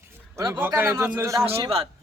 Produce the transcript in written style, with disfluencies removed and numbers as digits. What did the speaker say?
ওরা বোকা না মাসুদ, ওরা আশীর্বাদ।